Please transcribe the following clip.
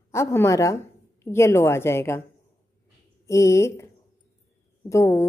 अब हमारा येलो आ जाएगा। 1 2।